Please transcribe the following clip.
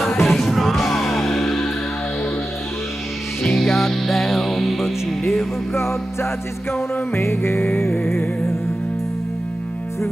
She got down, but she never got tight. She's gonna make it.